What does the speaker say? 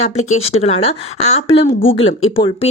ആപ്ലിക്കേഷനുകളാണ് ആപ്പിളും ഗൂഗിളും ഇപ്പോൾ.